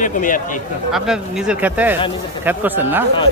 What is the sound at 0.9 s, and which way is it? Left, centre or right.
Speech, centre.